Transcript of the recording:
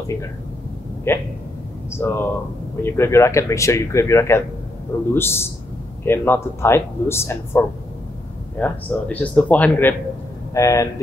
Finger. Okay, so when you grip your racket, make sure you grip your racket loose, okay, not too tight, loose and firm. Yeah, so this is the forehand grip, and.